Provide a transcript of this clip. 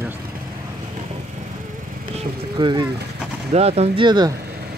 Чтоб такое видеть. Да, там деда.